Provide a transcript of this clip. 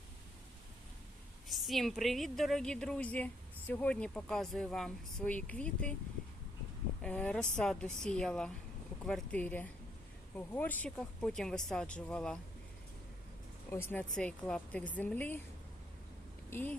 Всім привіт, дорогі друзі! Сьогодні показую вам свої квіти. Розсаду сіяла у квартирі у горщиках, потім висаджувала ось на цей клаптик землі. І